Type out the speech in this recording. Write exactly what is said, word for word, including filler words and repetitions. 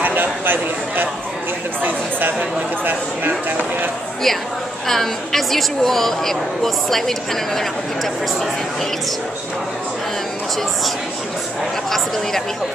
End up by the, at the end of season seven? Like, is that mapped out yet? Yeah. Um, as usual, it will slightly depend on whether or not we're picked up for season eight, um, which is a possibility that we hope.